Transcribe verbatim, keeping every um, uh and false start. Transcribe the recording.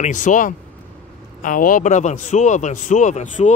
Olhem só, a obra avançou, avançou, avançou.